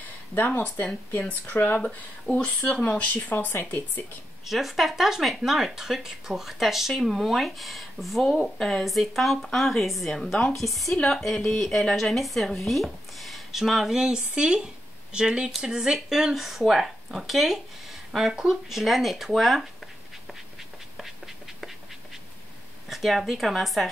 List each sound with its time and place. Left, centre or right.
0.5 s speech: left
3.3 s speech: left
4.5 s speech: centre
22.8 s speech: centre